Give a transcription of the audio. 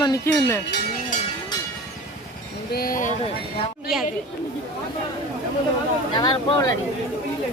நிற்கிதுன்னு. முடியாது. நான் போகலடி.